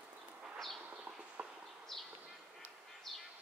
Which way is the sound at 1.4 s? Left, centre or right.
Right.